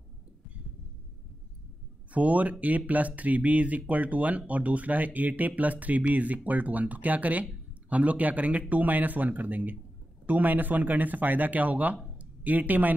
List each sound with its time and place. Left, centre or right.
2.1 s speech: right